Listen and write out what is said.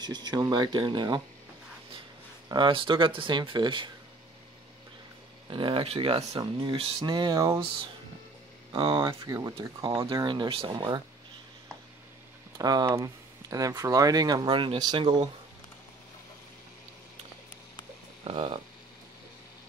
Just chilling back there now. I still got the same fish. And I actually got some new snails. Oh, I forget what they're called. They're in there somewhere. And then for lighting, I'm running a single